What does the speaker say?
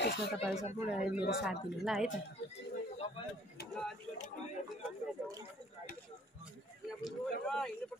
त्यसमा तपाईँहरू सम्पूर्ण मेरो साथ दिनु होला है त।